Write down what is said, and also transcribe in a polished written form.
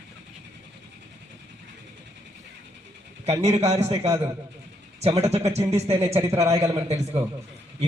కన్నీరు కారిస్తే కాదు, చెమట చుక్క చిందిస్తేనే చరిత్ర రాయగలమని తెలుసుకో.